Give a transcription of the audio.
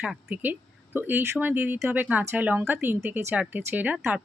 শাক থেকে। তো এই সময় দিয়ে দিতে হবে কাঁচা লঙ্কা 3 থেকে 4টে চেরা। তারপর।